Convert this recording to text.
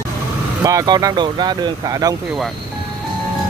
Bà con đang đổ ra đường khá đông thưa các bạn.